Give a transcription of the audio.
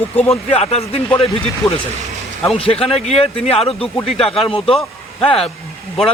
মুখ্যমন্ত্রী 28 দিন পরে ভিজিট করেছেন এবং সেখানে গিয়ে তিনি আরও 2 কোটি টাকার মতো, হ্যাঁ, বরাদ্দ।